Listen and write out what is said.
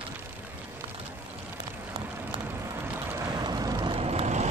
(no speech)